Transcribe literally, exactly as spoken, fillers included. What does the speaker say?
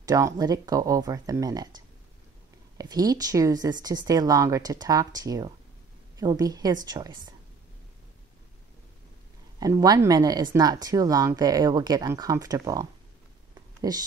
Don't let it go over the minute. If he chooses to stay longer to talk to you, it will be his choice. And one minute is not too long that it will get uncomfortable. This